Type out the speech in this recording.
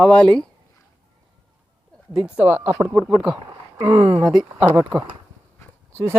కావాలి దించుతావా? అప్పటికి పట్టుకో, అది ఆడ పట్టుకో. చూసా.